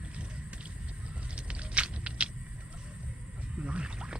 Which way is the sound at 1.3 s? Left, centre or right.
Right.